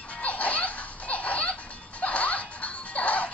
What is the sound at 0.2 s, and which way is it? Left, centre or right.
Music, left.